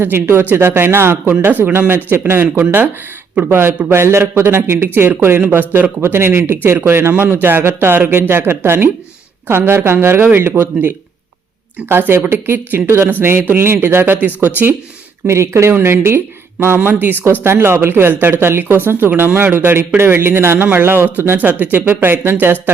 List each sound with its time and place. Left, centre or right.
0.0 s speech: right
3.5 s speech: right
6.0 s speech: right
11.9 s speech: right
15.3 s speech: right